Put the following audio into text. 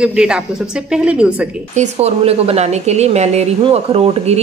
Update आपको सबसे पहले मिल सके। इस फॉर्मूले को बनाने के लिए मैं ले रही हूँ अखरोट गिरी।